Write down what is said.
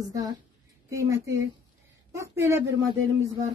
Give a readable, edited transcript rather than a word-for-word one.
Qızlar, qiyməti. Bax belə bir modelimiz var.